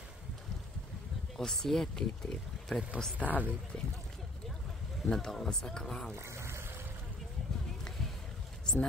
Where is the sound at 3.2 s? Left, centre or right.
Left.